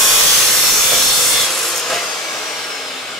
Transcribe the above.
(no speech)